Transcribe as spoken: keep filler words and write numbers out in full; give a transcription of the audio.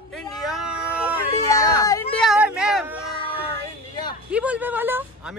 India India India ma'am. কি বলবে বলো? আমি।